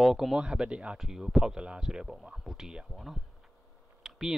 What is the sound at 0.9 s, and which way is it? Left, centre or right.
Speech, centre.